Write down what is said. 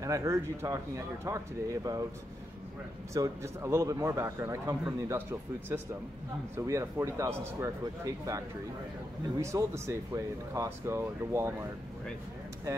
And I heard you talking at your talk today about, so just a little bit more background. I come from the industrial food system. So we had a 40,000 square foot cake factory, and we sold to Safeway and to Costco and to Walmart. Right.